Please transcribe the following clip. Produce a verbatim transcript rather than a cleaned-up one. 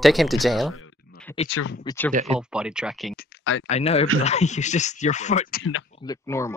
Take him to jail. It's your it's your Yeah, fault body tracking. I I know, but like, it's just your foot did not look normal.